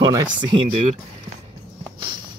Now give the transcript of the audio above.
One I've seen, dude.